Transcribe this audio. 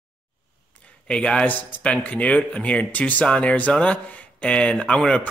Hey guys, it's Ben Kanute. I'm here in Tucson, Arizona, and I'm going to